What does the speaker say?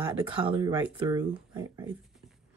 The collar right through, like right.